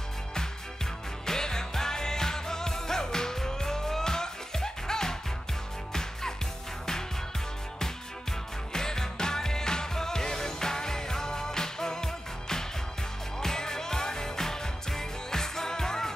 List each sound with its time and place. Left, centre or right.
1.2 s music: centre
7.8 s music: centre